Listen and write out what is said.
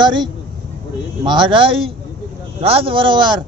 महागाई, त्याचबरोबर.